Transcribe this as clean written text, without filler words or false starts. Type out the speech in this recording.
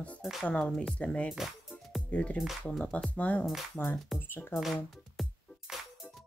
Kanalımı izləməyi və bildirim butonuna basmayı unutmayın. Hoşça kalın.